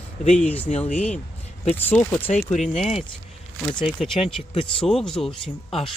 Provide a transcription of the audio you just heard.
Ви їх зняли, підсох оцей корінець, оцей качанчик підсох зовсім, аж.